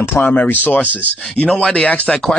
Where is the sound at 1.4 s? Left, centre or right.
Centre.